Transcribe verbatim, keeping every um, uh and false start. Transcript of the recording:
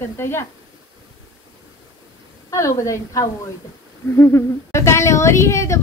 તૈયાર. હાલો બધાને ખાવું હોય તો. કાલે હોરી હે તો.